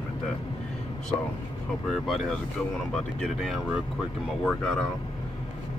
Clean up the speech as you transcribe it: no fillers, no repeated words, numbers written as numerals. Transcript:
At that. So hope everybody has a good one. I'm about to get it in real quick and my workout on.